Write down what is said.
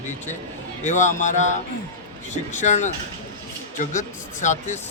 છે. એવા અમારા શિક્ષણ જગત સાથે.